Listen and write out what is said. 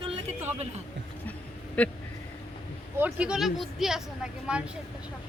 চললে কিন্তু হবে না। ওর কি কোনো বুদ্ধি আছে নাকি? মানুষের তো সব।